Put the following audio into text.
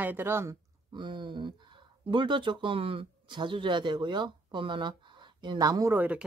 아이들은 물도 조금 자주 줘야 되고요. 보면은 나무로 이렇게.